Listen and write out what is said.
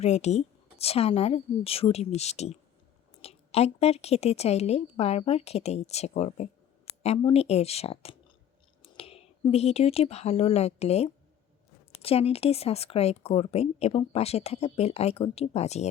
Ready ছানার ঝুরি মিষ্টি। একবার খেতে চাইলে বারবার খেতে ইচ্ছে করবে, এমনই এর স্বাদ। ভিডিওটি ভালো লাগলে চ্যানেলটি সাবস্ক্রাইব করবেন এবং পাশে থাকা বেল আইকনটি বাজিয়ে।